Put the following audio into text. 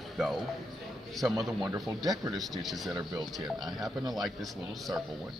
though, some of the wonderful decorative stitches that are built in. I happen to like this little circle one.